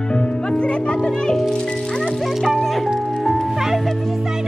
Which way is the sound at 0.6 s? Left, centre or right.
Left.